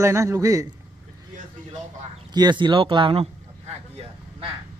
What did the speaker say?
อะไรนะลูกพี่ เป็นเกียร์สี่ล้อกลาง เกียร์สี่ล้อกลางเนาะ ครับห้าเกียร์หน้า